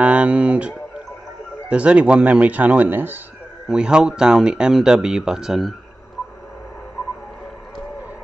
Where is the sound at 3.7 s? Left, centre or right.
Centre.